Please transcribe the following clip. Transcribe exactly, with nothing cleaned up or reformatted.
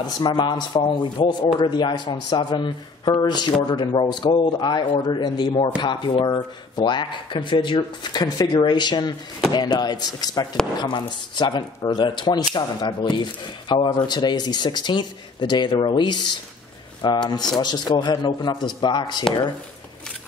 This is my mom's phone. We both ordered the iPhone seven. Hers, she ordered in rose gold. I ordered in the more popular black configure configuration, and uh, it's expected to come on the seventh or the twenty-seventh, I believe. However, today is the sixteenth, the day of the release. Um, so let's just go ahead and open up this box here.